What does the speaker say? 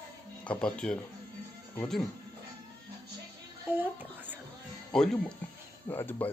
Kapatıyorum. Kapatayım mı? Evet olsun. Oldu mu? Hadi bay.